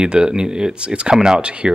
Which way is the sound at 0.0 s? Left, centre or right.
Right.